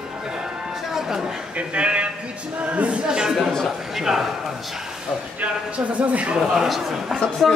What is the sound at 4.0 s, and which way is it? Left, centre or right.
Speech, centre.